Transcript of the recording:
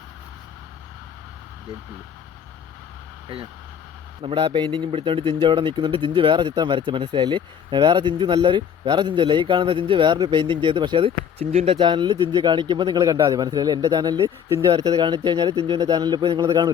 കഴിഞ്ഞ നമ്മുടെ ആ പെയിൻറ്റിങ്ങും പിടിച്ചോണ്ട് ചിഞ്ചു അവിടെ നിൽക്കുന്നുണ്ട്. ചിഞ്ചു വേറെ ചിത്രം വരച്ച്, മനസ്സിലായില്ലേ? വേറെ ചിഞ്ചു നല്ലൊരു വേറെ ചിഞ്ചല്ല, ഈ കാണുന്ന ചിഞ്ചു വേറൊരു പെയിൻറ്റിങ് ചെയ്ത്. പക്ഷേ അത് ചിഞ്ചുവിന്റെ ചാനലിൽ ചിഞ്ചു കാണിക്കുമ്പോൾ നിങ്ങൾ കണ്ടാൽ മതി, മനസ്സിലായില്ലേ? എന്റെ ചാനലിൽ ചിഞ്ചു വരച്ചത് കാണിച്ചു കഴിഞ്ഞാൽ ചിഞ്ചുവിന്റെ ചാനലിൽ പോയി നിങ്ങളത് കാണില്ല.